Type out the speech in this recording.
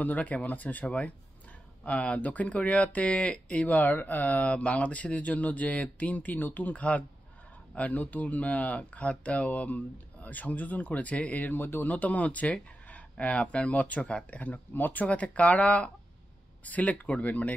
বন্ধুরা, কেমন আছেন সবাই? দক্ষিণ কোরিয়াতে এইবার বাংলাদেশিদের জন্য যে তিনটি নতুন খাত সংযোজন করেছে, এর মধ্যে অন্যতম হচ্ছে আপনার মৎস্য খাত। এখন মৎস্য খাতে কারা সিলেক্ট করবেন, মানে